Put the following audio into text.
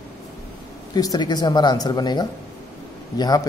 तो इस तरीके से हमारा आंसर बनेगा। यहाँ पे।